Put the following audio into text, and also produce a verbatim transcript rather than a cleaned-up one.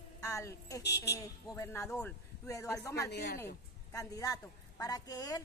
Al ex, eh, gobernador Luis Eduardo Martínez, candidato, para que él